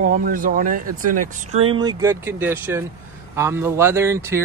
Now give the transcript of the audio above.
Kilometers on it. It's in extremely good condition. The leather interior.